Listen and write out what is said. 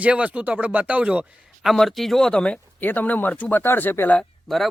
જે વસ્તુ તો આપણે બતાવજો, આ મરચી જુઓ તમે, એ તમને મરચું બતાડશે પહેલાં, બરાબર.